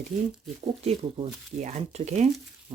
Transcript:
이 꼭지 부분, 이 안쪽에.